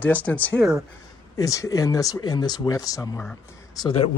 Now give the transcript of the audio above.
Distance here is in this width somewhere, so that